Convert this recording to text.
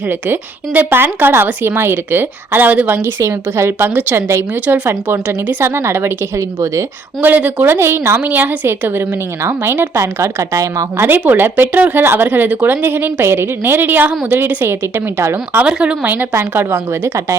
இந்த pan card அவசியமா இருக்கு. அதாவது வங்கி சேமிப்புகள், பங்குச்சந்தை, மியூச்சுவல் ஃபண்ட் போன்ற நிதி சார்ந்த நடவடிக்கைகளின் போது உங்களது குழந்தையை நாமினியாக சேர்க்க விரும்புனீங்கன்னா minor pan card கட்டாயமாகும். அதே போல பெற்றோர்கள் அவர்களது குழந்தைகளின் பெயரில் நேரடியாக முதலீடு செய்ய திட்டமிட்டாலும் அவர்களும் minor pan card வாங்குவது கட்டாயம்.